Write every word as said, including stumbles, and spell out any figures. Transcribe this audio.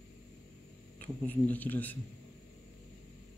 Topuzundaki resim.